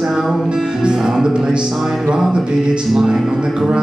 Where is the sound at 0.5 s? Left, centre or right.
Right.